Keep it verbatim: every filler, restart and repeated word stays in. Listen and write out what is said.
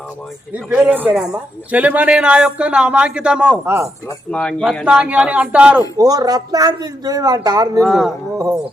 నీ పేరేం పేరమ్మా? చెలిమని నా యొక్క నామాంకితము. ఆ. రత్నాంగి అని అంటారు. ఓ రత్నాంగి దేవి అంటారు నిన్ను. ఓహో.